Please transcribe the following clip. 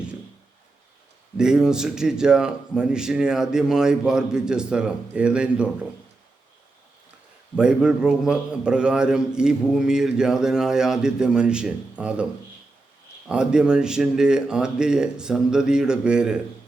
ദൈവം സൃഷ്ടിച്ച മനുഷ്യനെ ആദ്യമായി പാർപ്പിച്ച സ്ഥലം ഏദൻ തോട്ടം. ബൈബിൾ പ്രകാരം ഈ ഭൂമിയിൽ ജാതനായ ആദ്യത്തെ മനുഷ്യൻ ആദം. ആദ്യ മനുഷ്യന്റെ ആദ്യ സന്തതിയുടെ പേര്.